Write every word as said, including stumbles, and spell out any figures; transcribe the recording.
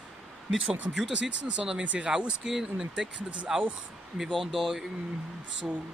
Nicht vorm Computer sitzen, sondern wenn sie rausgehen und entdecken, dass es auch, wir waren da im so.